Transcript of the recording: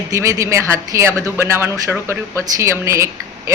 ધીમે ધીમે હાથથી આ બધું બનાવવાનું શરૂ કર્યું. પછી અમને એક